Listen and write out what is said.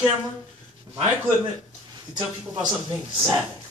Camera, my equipment, to tell people about something named Zavic.